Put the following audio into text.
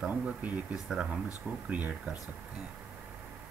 बताऊंगा कि ये किस तरह हम इसको क्रिएट कर सकते हैं।